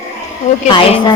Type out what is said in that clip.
Okay.